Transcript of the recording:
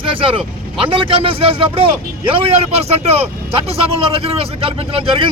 చేశారు. మండల్ కమిషన్ వేసినప్పుడు 27% చట్టసభల్లో రిజర్వేషన్ కల్పించడం జరిగింది.